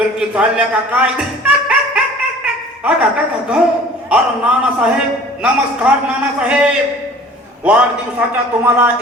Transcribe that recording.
की चालल्या का काय? हा काका काका, अरे नाना साहेब, नमस्कार नाना साहेब, वाढदिवसाच्या तुम्हाला.